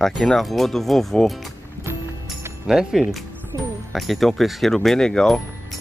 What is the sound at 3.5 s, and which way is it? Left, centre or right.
Music, right.